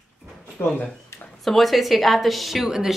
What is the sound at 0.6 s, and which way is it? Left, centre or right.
Speech, left.